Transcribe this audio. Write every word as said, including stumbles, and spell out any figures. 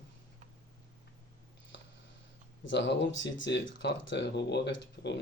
Загалом всі ці карти говорять про.